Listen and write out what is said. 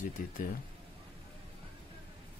Ete.